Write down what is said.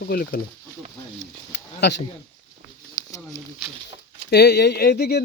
কইলে কেন? আসেন, এইদিকে।